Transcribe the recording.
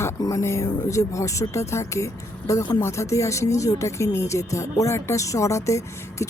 মানে ওই যে ভস্যটা থাকে, ওটা তখন মাথাতেই আসেনি যে ওটাকে নিয়ে যেতে হয়। ওরা একটা সরাতে কিছু।